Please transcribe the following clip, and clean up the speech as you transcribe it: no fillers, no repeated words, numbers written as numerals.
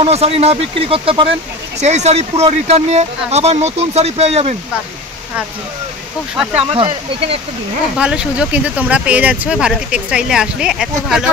কোনো শাড়ি না বিক্রি করতে পারেন, সেই শাড়ি পুরো রিটার্ন নিয়ে আবার নতুন শাড়ি পেয়ে যাবেন। বাহ, আচ্ছা, খুব আচ্ছা, আমাদের এখানে একটা দিন, খুব ভালো সুযোগ কিন্তু তোমরা পেয়ে যাচ্ছ ভারতী টেক্সটাইলে আসলে, এত ভালো।